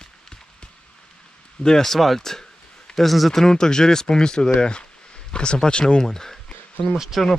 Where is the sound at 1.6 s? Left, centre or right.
Centre.